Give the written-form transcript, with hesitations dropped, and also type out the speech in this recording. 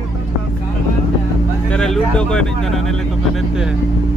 Tere ludo ko enej tana, nele kope nente.